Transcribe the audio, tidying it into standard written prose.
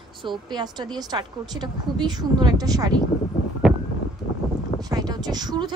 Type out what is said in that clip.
So পেঁয়াজটা দিয়ে start করছি। এটা খুবই সুন্দর একটা শাড়ি। শাড়িটা হচ্ছে শুরু।